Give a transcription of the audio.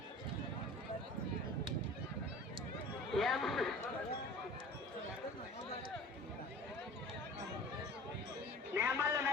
Nemallu.